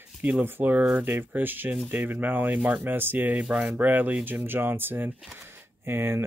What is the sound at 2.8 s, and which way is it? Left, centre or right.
Speech, right.